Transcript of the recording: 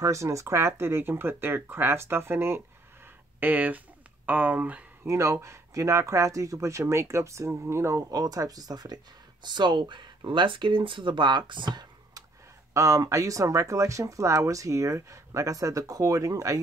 Person is crafty, they can put their craft stuff in it. If you know, if you're not crafty, you can put your makeups and, you know, all types of stuff in it. So let's get into the box. I use some Recollection flowers here. Like I said, the cording. I